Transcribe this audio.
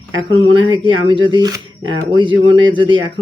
এখন মনে হয় কি আমি যদি ওই জীবনে যদি এখন।